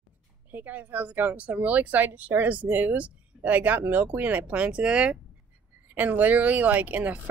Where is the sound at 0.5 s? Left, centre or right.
Right.